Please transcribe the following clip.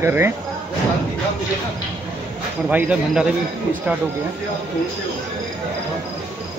कर रहे हैं। और भाई इधर भंडारे भी स्टार्ट हो गए हैं।